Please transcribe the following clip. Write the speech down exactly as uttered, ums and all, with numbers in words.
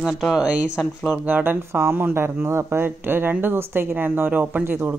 എന്നിട്ട് ഈ sunflower garden farm ഉണ്ടായിരുന്നത്. അപ്പോൾ രണ്ട് ദിവസത്തേക്കിനായിരുന്നു അവർ ഓപ്പൺ ചെയ്ത് കൊടുക്കുന്നത്.